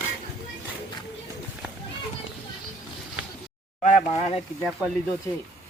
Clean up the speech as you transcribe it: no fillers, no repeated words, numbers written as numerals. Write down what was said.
મારા ભાણાને કિડનેપ કરી લીધો છે.